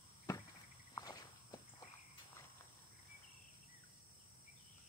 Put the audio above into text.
(no speech)